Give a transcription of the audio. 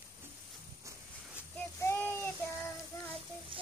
4, 5,